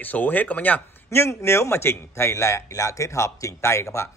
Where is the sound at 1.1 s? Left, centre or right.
Left.